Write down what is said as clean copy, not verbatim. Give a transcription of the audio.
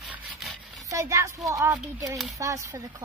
So that's what I'll be doing first for the